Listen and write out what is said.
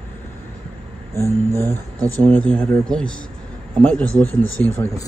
And that's the only thing I had to replace. I might just look and see if I can